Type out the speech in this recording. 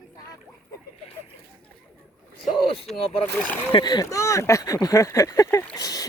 Sus, nga parag-rescue iton.